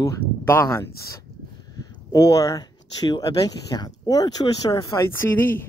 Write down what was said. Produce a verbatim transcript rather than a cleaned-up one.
Bonds or to a bank account or to a certified C D.